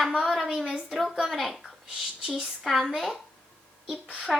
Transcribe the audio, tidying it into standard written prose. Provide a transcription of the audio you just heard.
Samo robimy z drugą ręką. Ściskamy i